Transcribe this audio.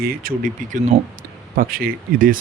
ചൊടിപ്പിക്കുന്നു. പക്ഷേ ഇതേ.